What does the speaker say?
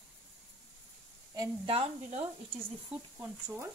And down below it is the foot control.